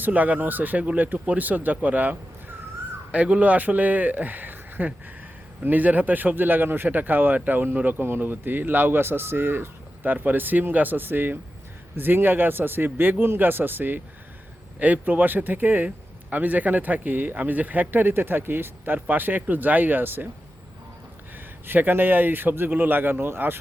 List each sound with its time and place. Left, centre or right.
0.0 s speech: right
21.3 s speech: right